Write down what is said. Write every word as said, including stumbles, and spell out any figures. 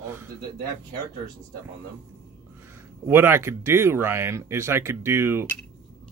Oh, they, they have characters and stuff on them. What I could do, Ryan, is I could do.